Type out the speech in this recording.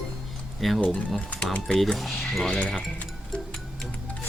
เนี่ยครับผมฟาร์มฟรีดิรอเลยนะครับ